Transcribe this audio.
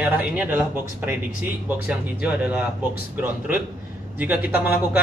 Merah ini adalah box prediksi, box yang hijau adalah box ground truth. Jika kita melakukan